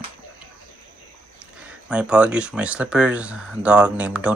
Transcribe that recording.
My apologies for my slippers. A dog named